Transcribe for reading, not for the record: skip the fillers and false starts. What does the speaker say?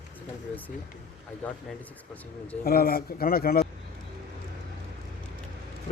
Second PUC. I got 96% in JEE. Kannada, Kannada, Kannada.